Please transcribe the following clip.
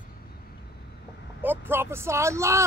Or prophesy lies.